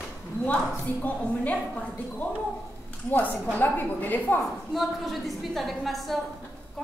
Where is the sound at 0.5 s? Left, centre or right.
Left.